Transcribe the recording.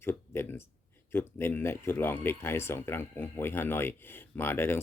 ชุดเด่น ชุดเน้นและชุดรองเลขท้าย2ตารางของหวยฮานอย มาได้ทั้ง